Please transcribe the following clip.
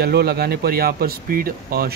Yellow लगाने पर यहाँ पर स्पीड।